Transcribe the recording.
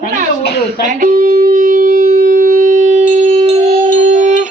சங்க.